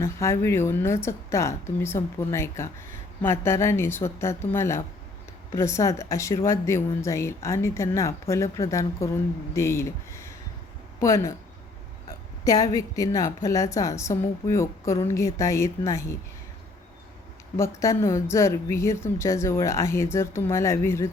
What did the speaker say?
हा व्हिडिओ न चुकता तुम्ही संपूर्ण ऐका. माता राणी स्वतः तुम्हाला प्रसाद आशीर्वाद देऊन जाईल आणि त्यांना फल प्रदान करून देईल, पण त्या व्यक्तींना फलाचा समुपयोग करून घेता येत नाही. भक्तांनो, जर विहीर तुमच्याजवळ आहे, जर तुम्हाला विहिरीत.